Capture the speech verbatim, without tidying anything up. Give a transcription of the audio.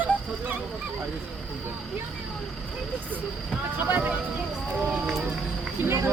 알겠습니다. 미안해요. 케이티엑스 가봐야 돼가지고.